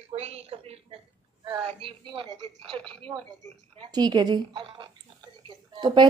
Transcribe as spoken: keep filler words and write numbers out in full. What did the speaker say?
कोई कभी लीव नहीं होने देती, छुट्टी नहीं होने देती मैं। ठीक है जी। हर तरीके से। तो पहले।